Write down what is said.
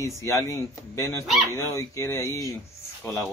Y si alguien ve nuestro video y quiere ahí colaborar.